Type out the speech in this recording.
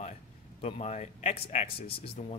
but my x-axis is the one.